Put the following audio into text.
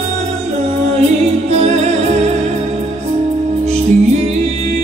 Înainte, știi.